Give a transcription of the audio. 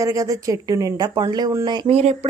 కదా, చెట్టు నిండా పండ్లే ఉన్నాయి. మీరు ఎప్పుడు.